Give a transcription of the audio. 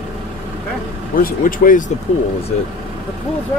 Okay. Which way is the pool? Is it? The pool's right.